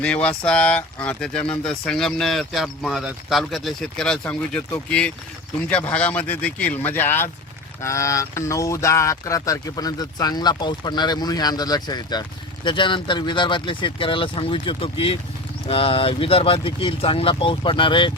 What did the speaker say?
नेवासा, त्याच्यानंतर संगमनेर त्या तालुक्यातल्या शेतकऱ्याला सांगू इच्छितो की तुमच्या भागामध्ये देखील म्हणजे आज 9, 10, 11 तारखेपर्यंत चांगला पाऊस पडणार आहे, म्हणून हे अंदाज लक्षात घ्यायचा. त्याच्यानंतर विदर्भातल्या शेतकऱ्याला सांगू इच्छितो की विदर्भात देखील चांगला पाऊस पडणार आहे.